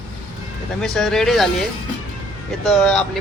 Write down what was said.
इथं मिसळ रेडी झाली आहे. इथं आपली.